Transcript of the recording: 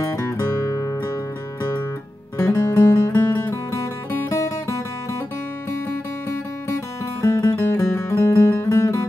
(no speech)